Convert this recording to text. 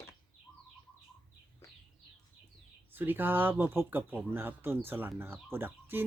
สวัสดีครับมาพบกับผมนะครับ ต้นสลันนะครับ Product จิน.